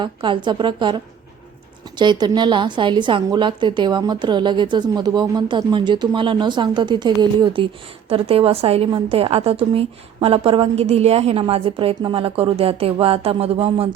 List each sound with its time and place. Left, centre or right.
0.0 s a woman's voice: centre